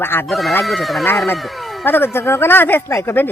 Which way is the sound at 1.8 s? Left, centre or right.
Left.